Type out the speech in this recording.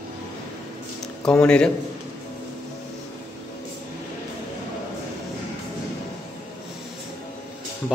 Common area.